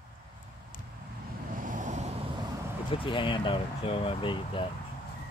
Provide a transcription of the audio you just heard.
You put your hand on it, show them how big it got.